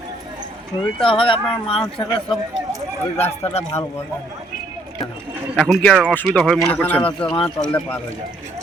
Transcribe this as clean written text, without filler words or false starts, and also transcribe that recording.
সুবিধা হবে আপনার মানুষ থাকলে সব ওই রাস্তাটা ভালো হবে। এখন কি আর অসুবিধা হয় মনে করছেন? এখন আর অত তললে পার হয়ে যাবে।